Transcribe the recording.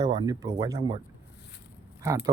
วันนี้ปลูกไว้ทั้งหมด 5 ต้น